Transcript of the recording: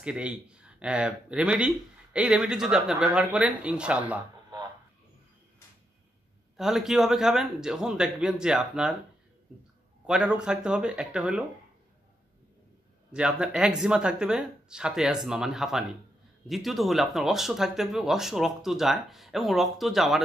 আজকের এই রেমেডি যদি আপনি ব্যবহার করেন ইনশাআল্লাহ, তাহলে কিভাবে খাবেন? যখন দেখবেন যে আপনার কয়টা রোগ থাকতে হবে, একটা হলো যে আপনার একজিমা থাকতে হবে, সাথে অ্যাজমা মানে হাঁপানি। দ্বিতীয়ত হলো আপনার অশ্ব থাকতে হবে, অশ্ব রক্ত যায় এবং রক্ত যাওয়ার।